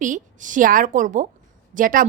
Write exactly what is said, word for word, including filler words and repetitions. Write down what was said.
Share করব, যেটা।